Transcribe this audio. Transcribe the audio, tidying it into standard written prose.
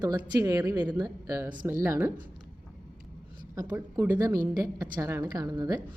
തുളച്ച് കയറി വരുന്ന സ്മെല്ലാണ്. അപ്പോൾ കുടുത മീനിന്റെ അച്ചാറാണ് കാണുന്നത്.